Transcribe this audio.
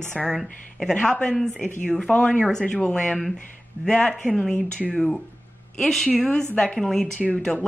Concern. If it happens, if you fall on your residual limb, that can lead to issues, that can lead to